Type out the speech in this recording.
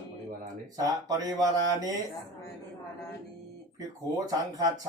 ปริวารานิ สะปะริวารานิ สะปะริวารานิ ภิกขุสังฆัสส